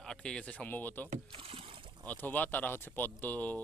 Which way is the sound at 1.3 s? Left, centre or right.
Right.